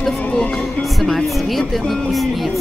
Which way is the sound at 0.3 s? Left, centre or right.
Centre.